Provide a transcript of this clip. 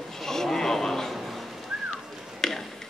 Oh wow. Yeah.